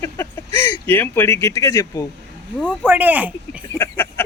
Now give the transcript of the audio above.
ఏం పొడి? గట్టిగా చెప్పు. భూ పొడి.